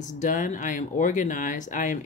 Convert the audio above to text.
Done. I am organized. I am